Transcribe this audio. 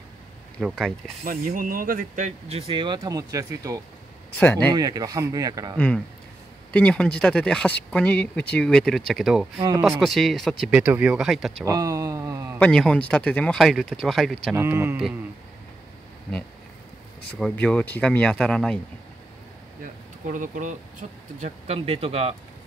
了解です。まあ日本の方が絶対樹勢は保ちやすいとそうやね。思うんやけど、半分やから。うん。で、日本仕立てで端っこにうち植えてるっちゃけど、やっぱ少しそっちベト病が入ったっちゃわ。やっぱ日本仕立てでも入るときは入るっちゃなと思って。ね。すごい病気が見当たらないね。いや、ところどころちょっと若干ベトが。